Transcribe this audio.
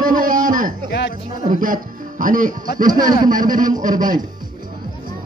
அருமையான ஒரு கேட்ச். அணி விஷ்ணு அணிக்கு மறுபடியும் ஒரு பாயிண்ட்.